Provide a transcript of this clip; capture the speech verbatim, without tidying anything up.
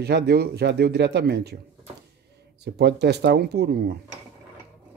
Já deu, já deu diretamente, ó. Você pode testar um por um, ó.